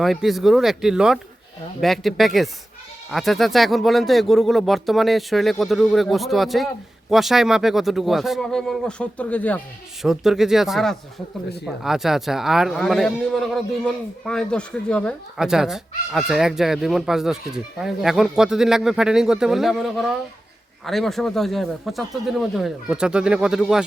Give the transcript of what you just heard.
9 piece গরুর একটি লট বা একটি প্যাকেজ। আচ্ছা চাচা, এখন বলেন তো এই গরুগুলো বর্তমানে শরীরে কতটুকু করে গোস্ত আছে, কষায় মাপে কতটুকু আছে? কষাই মাপে মনে করো 70 কেজি আছে। 70 কেজি আছে? পার আছে, 70 কেজি পার। আচ্ছা আচ্ছা, আর মানে এমনি মনে করো 2 মণ 5-10 কেজি হবে। আচ্ছা আচ্ছা আচ্ছা, এক জায়গায় 2 মণ 5-10 কেজি। 5-10। এখন কতদিন লাগবে ফ্যাটেনিং করতে বললেন? এগুলা মনে করো 2.5 মাসের মধ্যে হয়ে যাবে, 75 দিনের মধ্যে হয়ে যাবে। 75 দিনে কতটুকু?